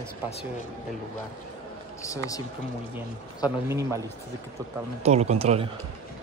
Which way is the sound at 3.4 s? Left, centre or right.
Centre.